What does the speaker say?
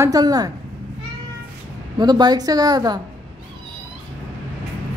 चलना है? मैं तो बाइक से गया था।